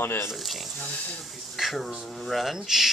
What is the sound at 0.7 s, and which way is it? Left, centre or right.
Speech, left.